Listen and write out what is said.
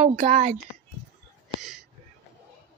Oh God.